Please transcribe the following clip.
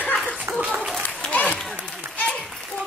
哎，我。